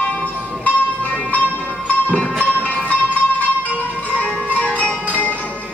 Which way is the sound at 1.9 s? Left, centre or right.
Left.